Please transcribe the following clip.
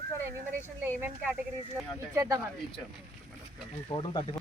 Sir, enumeration లో ఏమేమి categories లో ఇచ్చేద్దాం? ఇచ్చాము. టోటల్ 34.